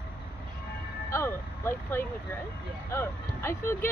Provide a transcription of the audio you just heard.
Oh, like playing with Red? Yeah. Oh, I feel good.